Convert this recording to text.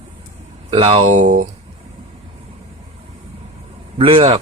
เรา เลือก